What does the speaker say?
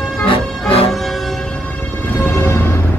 (no speech)